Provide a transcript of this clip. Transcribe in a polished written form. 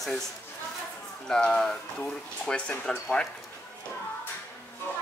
Es la Tour Quest Central Park.